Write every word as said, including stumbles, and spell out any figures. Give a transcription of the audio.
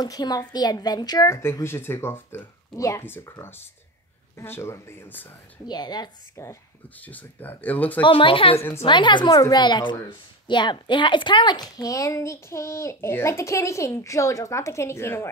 Came off the adventure. I think we should take off the one Yeah. piece of crust and Uh-huh. show them the inside. Yeah, that's good. Looks just like that. It looks like Oh, mine has- chocolate inside. but it's mine has more red, different colors. Yeah, it ha- it's kind of like candy cane, it- Yeah. like the candy cane JoJo's, not the candy cane Yeah.